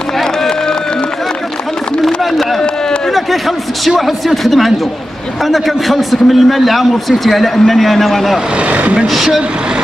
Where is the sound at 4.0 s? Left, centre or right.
Centre.